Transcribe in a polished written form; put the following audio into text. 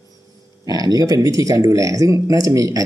อันนี้ก็เป็นวิธีการดูแล ซึ่งน่าจะมี